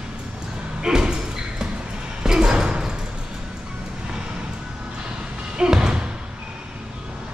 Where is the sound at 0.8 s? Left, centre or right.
Centre.